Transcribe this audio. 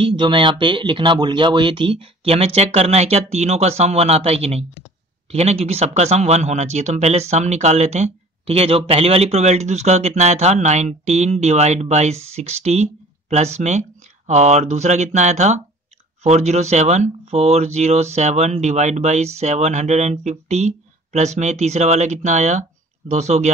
जो मैं यहाँ पे लिखना भूल गया वो ये थी कि हमें चेक करना है क्या तीनों का सम 1 आता है कि नहीं, ठीक है ना, क्योंकि सबका सम 1 होना चाहिए। तो हम पहले सम निकाल लेते हैं, ठीक है। जो पहली वाली प्रोबेबिलिटी थी उसका कितना आया था 19 divide by 60 plus में, और दूसरा कितना आया था 407 divide by 750 plus में तीसरा वाला कितना आया 211।